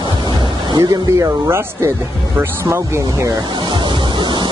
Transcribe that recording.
You can be arrested for smoking here.